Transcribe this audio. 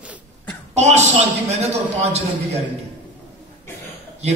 5 साल की मेहनत और 5 जन्म की गारंटी। ये।